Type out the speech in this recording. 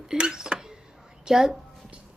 Gel.